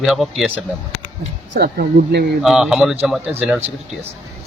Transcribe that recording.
Behalf of TSF member. Sir, আপনার good name? Hamalul Jamatia, General Secretary, TSF.